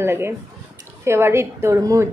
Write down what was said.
লাগে, ফেভারিট তরমুজ।